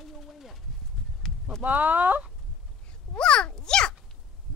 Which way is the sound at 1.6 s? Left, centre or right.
Right.